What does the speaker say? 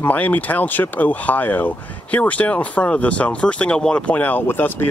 Miami Township, Ohio. Here we're standing in front of this home. First thing I want to point out, with us being